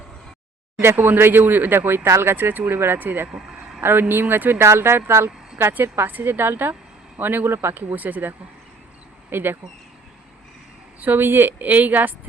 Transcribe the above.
দেখো বন্ধুরা, এই যে উড়ে দেখো, ওই তাল গাছের কাছে উড়ে বেড়াচ্ছে দেখো। আর ওই নিম গাছের ডালটা, তাল গাছের পাশে যে ডালটা, অনেকগুলো পাখি বসে আছে দেখো। এই দেখো সব এই যে এই গাছ।